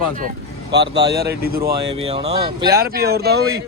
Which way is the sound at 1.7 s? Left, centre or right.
Centre.